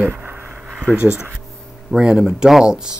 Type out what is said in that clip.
it for just random adults.